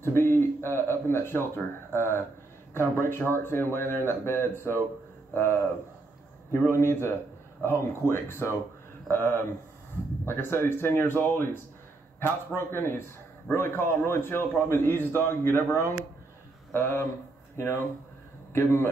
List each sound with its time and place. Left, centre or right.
0.0 s a man's voice: left